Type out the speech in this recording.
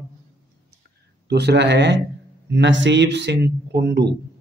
दूसरा है नसीब सिंह कुंडू।